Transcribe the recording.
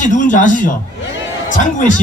누군지 아시죠? 장구의 씨.